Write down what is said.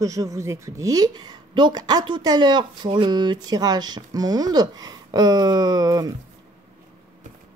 Que je vous ai tout dit. Donc, à tout à l'heure pour le tirage monde.